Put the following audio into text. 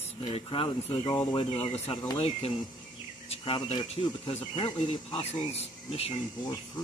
It's very crowded, and so they go all the way to the other side of the lake, and it's crowded there too, because apparently the apostles' mission bore fruit.